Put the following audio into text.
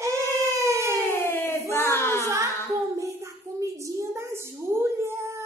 Eba! Vamos já comer da comidinha da Júlia.